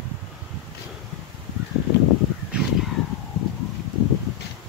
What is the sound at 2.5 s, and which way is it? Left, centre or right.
Crow, centre.